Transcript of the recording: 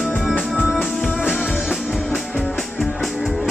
(no speech)